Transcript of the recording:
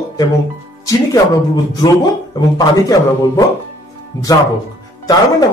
এবং চিনিকে আমরা বলবো দ্রব এবং পানিকে আমরা বলবো দ্রাবক। তার মানে।